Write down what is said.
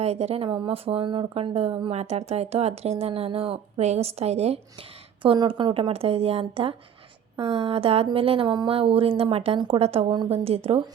ಇದ್ದಾರೆ. ನಮ್ಮಮ್ಮ ಫೋನ್ ನೋಡ್ಕೊಂಡು ಮಾತಾಡ್ತಾಯಿತ್ತು, ಅದರಿಂದ ನಾನು ರೇಗಿಸ್ತಾ ಇದ್ದೆ, ಫೋನ್ ನೋಡ್ಕೊಂಡು ಊಟ ಮಾಡ್ತಾಯಿದ್ದೀಯಾ ಅಂತ. ಅದಾದಮೇಲೆ ನಮ್ಮಮ್ಮ ಊರಿಂದ ಮಟನ್ ಕೂಡ ತೊಗೊಂಡು ಬಂದಿದ್ದರು.